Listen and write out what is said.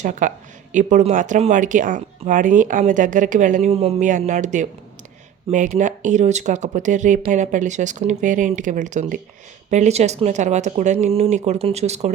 ఇప్పుడు మాత్రం వాడిని ఆమె దగ్గరికి వెళ్ళనివ్వు మమ్మీ అన్నాడు దేవ్. మేఘ్న ఈరోజు కాకపోతే రేపైనా పెళ్లి చేసుకుని వేరే ఇంటికి వెళుతుంది. పెళ్లి చేసుకున్న తర్వాత కూడా నిన్ను నీ కొడుకుని చూసుకోవడం.